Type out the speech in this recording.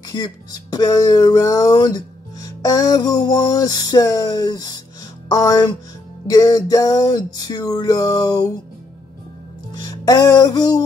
Keep spinning around. Everyone says I'm getting down too low. Everyone.